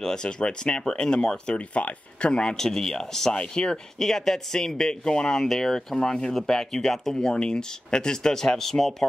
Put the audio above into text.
That says Red Snapper and the Mark 35. Come around to the side here, you got that same bit going on there. Come around here to the back, you got the warnings that this does have small parts.